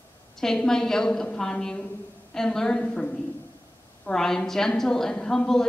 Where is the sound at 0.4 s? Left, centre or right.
Centre.